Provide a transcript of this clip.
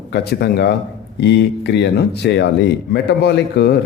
ఖచ్చితంగా ఈ క్రియను చేయాలి. మెటబాలిక్.